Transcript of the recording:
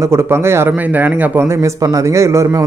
கொடுப்பாங்க. யாருமே இந்த ஏர்னிங் ஆப்பை வந்து மிஸ் பண்ணாதீங்க. எல்லோருமே.